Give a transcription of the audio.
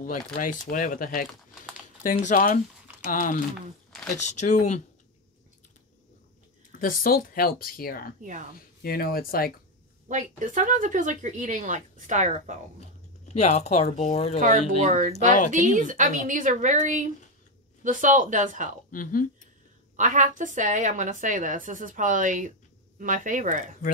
Like rice, whatever the heck things are. It's too... The salt helps here. Yeah. You know, it's like... Like, sometimes it feels like you're eating, like, styrofoam. Yeah, cardboard. Cardboard. But these, I mean, these are very... The salt does help. Mm-hmm. I have to say, I'm going to say this. This is probably my favorite.